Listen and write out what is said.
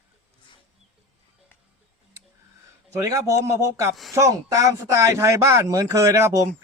สวัสดีครับผมมาพบกับช่องตามสไตล์ไทยบ้านเหมือนเคยนะครับผม